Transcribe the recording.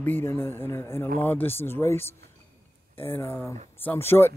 Beat in a long distance race, and some short.